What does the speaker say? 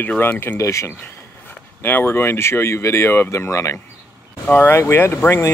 To run condition. Now we're going to show you video of them running. All right, we had to bring